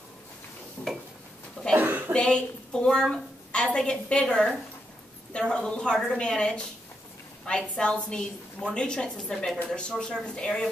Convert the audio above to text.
Okay, they form, as they get bigger, they're a little harder to manage, right? Cells need more nutrients as they're bigger. Their source surface to area